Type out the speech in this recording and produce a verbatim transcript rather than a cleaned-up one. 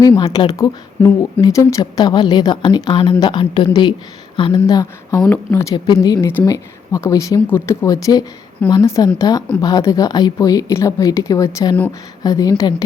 మాట్లాడుకు, నువ్వు నిజం చెప్తావా లేదా అని ఆనంద అంటుంది. ఆనంద, అవును నువ్వు చెప్పింది నిజమే. ఒక విషయం గుర్తుకు వచ్చే మనసంతా బాధగా అయిపోయి ఇలా బయటికి వచ్చాను. అదేంటంటే.